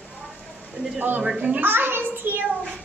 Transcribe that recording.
Oliver, can you see? On his tail.